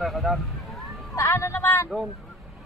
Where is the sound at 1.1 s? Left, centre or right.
Left.